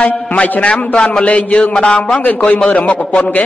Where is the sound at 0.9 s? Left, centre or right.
Centre.